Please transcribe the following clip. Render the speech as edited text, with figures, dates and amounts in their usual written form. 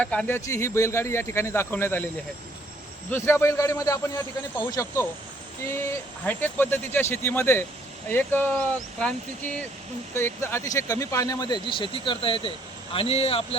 कांद्याची ही बैलगाडी या ठिकाणी दाखवण्यात आलेली आहे. दुसऱ्या बैलगाडीमध्ये आपण या ठिकाणी पाहू शकतो की हायटेक पद्धतीच्या शेतीमध्ये एक क्रांतीची एक अतिशय कमी पाण्यामध्ये जी शेती करता येते आणि आपल्या.